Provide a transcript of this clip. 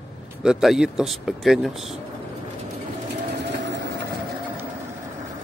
Detallitos pequeños.